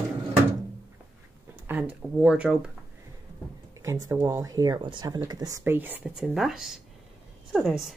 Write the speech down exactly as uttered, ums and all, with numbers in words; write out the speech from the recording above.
And wardrobe against the wall here. We'll just have a look at the space that's in that. So there's